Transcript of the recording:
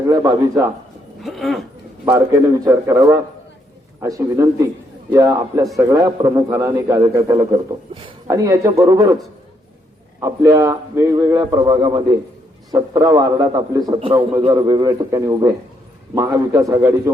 सगळ्या बाबीचा बारकाईने विचार करावा अशी विनंती या आपल्या सगळ्या प्रमुखांना आणि कार्यकर्त्याला करतो. आणि याच्या बरोबरच आपल्या वेगवेगळ्या प्रभागामध्ये 17 वार्डात आपले 17 उमेदवार वेगवेगळ्या ठिकाणी उभे आहे. महाविकास आघाडीचे.